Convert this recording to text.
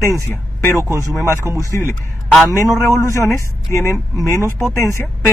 Potencia, pero consume más combustible. A menos revoluciones tienen menos potencia,